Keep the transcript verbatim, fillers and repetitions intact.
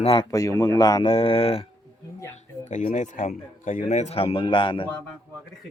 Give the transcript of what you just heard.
นาคไปอยู่เมืองลานเนอะ ก็อยู่ในถ้ำก็อยู่ในถ้ำเมืองลานเนอะ